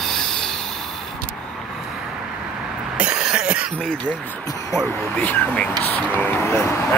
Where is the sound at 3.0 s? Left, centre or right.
Centre.